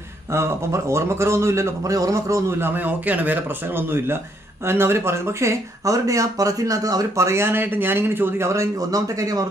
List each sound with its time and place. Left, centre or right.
0.3 s speech: right
2.7 s speech: right